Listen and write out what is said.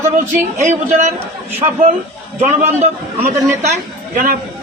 কথা বলছি এই উপজেলার সফল জনবান্ধব আমাদের নেতা জনাব।